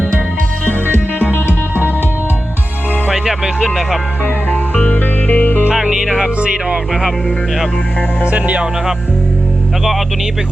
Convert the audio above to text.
ไฟแทบไม่ขึ้นนะครับ ข้างนี้นะครับ4ดอกนะครับนี่ครับ เส้นเดียวนะครับ แล้วก็เอาตัวนี้ไป